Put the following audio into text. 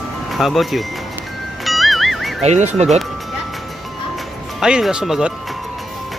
How about you? Ayaw na sumagot? Ayaw na sumagot?